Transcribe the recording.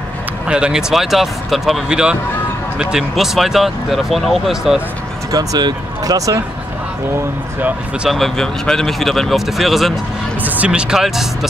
Ja, dann geht's weiter. Dann fahren wir wieder mit dem Bus weiter, der da vorne auch ist. Da ist die ganze Klasse. Und ja, ich würde sagen, ich melde mich wieder, wenn wir auf der Fähre sind. Es ist ziemlich kalt. Das